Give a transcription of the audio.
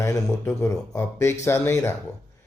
એને મોટો કરો, અપેક્ષા નહીં રાખો.